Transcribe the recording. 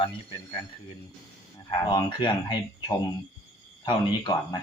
ตอนนี้เป็นกลางคืนนะครับลองเครื่องให้ชม เท่านี้ก่อนนะ